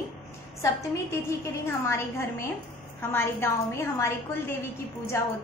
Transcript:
सप्तमी तिथि के दिन हमारे घर में, हमारे गांव में हमारी कुल देवी की पूजा होती।